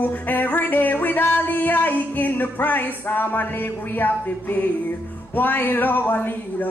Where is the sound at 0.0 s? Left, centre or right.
Left.